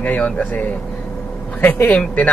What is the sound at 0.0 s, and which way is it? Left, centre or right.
A man's voice, left.